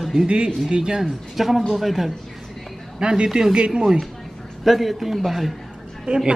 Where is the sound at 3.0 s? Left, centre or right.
Centre.